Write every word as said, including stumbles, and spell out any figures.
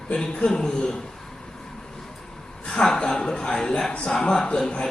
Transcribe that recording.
เป็นเครื่องมือ คาดการณ์อุทกภัยและสามารถเตือนภัย